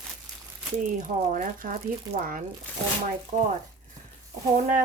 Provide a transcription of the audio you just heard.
สี่ห่อนะคะพริกหวาน โอ้ my god โอ้โหนาง